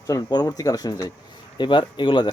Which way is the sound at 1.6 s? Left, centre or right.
Left.